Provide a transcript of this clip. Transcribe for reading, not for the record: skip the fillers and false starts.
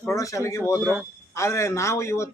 ಪ್ರೌಢಶಾಲೆಗೆ ಹೋದರು. ಆದರೆ ನಾವು ಇವತ್ತು.